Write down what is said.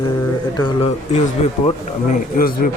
এটা হলো USB port. আমি ইউএসবি।